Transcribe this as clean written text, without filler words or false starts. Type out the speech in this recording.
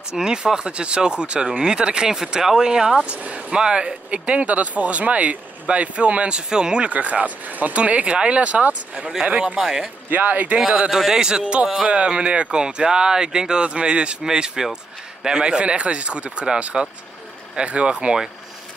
Niet verwacht dat je het zo goed zou doen. Niet dat ik geen vertrouwen in je had, maar ik denk dat het volgens mij bij veel mensen veel moeilijker gaat. Want toen ik rijles had, heb ik wel aan mij, hè? Ja, ik denk dat het door deze top meneer komt. Ja, ik denk dat het meespeelt. Nee, maar ik vind echt dat je het goed hebt gedaan, schat. Echt heel erg mooi.